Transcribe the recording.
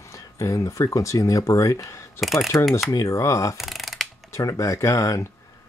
And the frequency in the upper right. So if I turn this meter off, turn it back on,